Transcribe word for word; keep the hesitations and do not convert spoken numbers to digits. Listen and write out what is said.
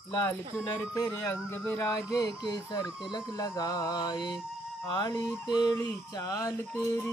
लाल चुनर तेरे अंग विराजे, केसर तिलक लगाए, आड़ी टेढ़ी चाल तेरी।